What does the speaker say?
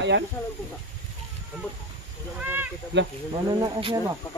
Yan? Lah, ano na siya ba?